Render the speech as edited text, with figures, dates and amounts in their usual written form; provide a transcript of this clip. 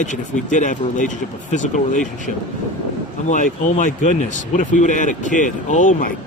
If we did have a relationship, a physical relationship. I'm like, oh my goodness, what if we would have had a kid? Oh my